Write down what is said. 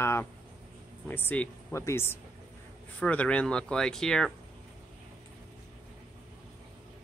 Let me see what these further in look like here.